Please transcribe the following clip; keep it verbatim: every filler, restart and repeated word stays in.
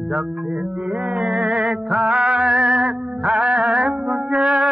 जब से देखा है तुझे।